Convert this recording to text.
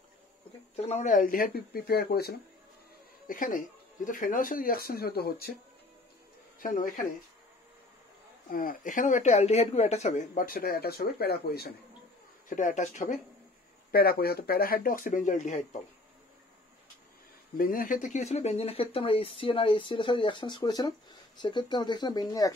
ওকে, সেখানে আমরা aldehyde prepare করেছিলাম। এখানে যেহেতু ফেনলের সাথে রিয়াকশন যেহেতু হচ্ছে, সেজন্য এখানেও একটা aldehyde group attach হবে, বাট সেটা অ্যাটাচ হবে প্যারা পজিশনে, সেটা অ্যাটাচড হবে প্যারা পজিশনে, প্যারাহাইড্রক্সি বেঞ্জালডিহাইড পাবো। বেঞ্জিনের ক্ষেত্রে কী হয়েছিল? বেঞ্জিনের ক্ষেত্রে আমরা HCN আর HCl এর সাথে রিয়াকশন করেছিলাম, সেক্ষেত্রে আমরা দেখছিলাম বেঞ্জিনের।